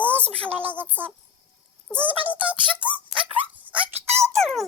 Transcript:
বেশ ভালো লেগেছে। যেই বাড়িটায় থাকি এখন একটাই তো রুম।